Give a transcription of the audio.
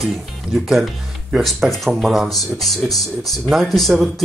You expect from Marantz. It's 1970.